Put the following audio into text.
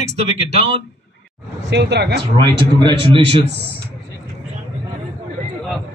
Takes the wicket down. Right, congratulations.